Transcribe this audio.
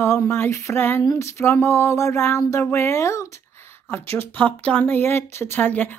All my friends from all around the world. I've just popped on here to tell you.